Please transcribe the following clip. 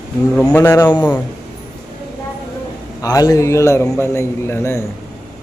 ரொம்ப நேரம் ஆகுமா? ஆள் இல்லைல்ல, ரொம்ப என்ன இல்லைண்ணே.